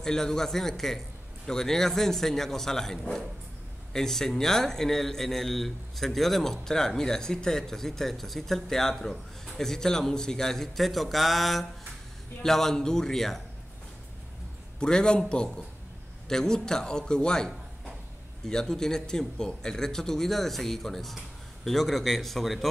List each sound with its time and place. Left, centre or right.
0.0 s a man's voice: centre
14.8 s a man's voice: centre